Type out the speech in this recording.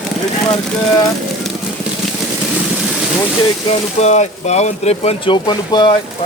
एक मार्क. 251 रुपये, 52, 53, 54 रुपये.